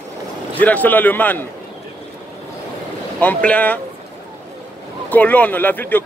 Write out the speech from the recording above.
Direction l'Allemagne. En plein Cologne, la ville de